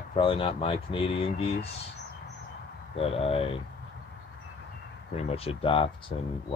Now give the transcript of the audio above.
Probably not my Canadian geese that I pretty much adopt and